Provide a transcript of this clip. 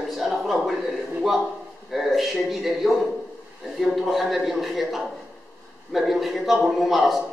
مسألة أخرى هو الشديدة اليوم اللي مطروحة ما بين الخطاب والممارسة.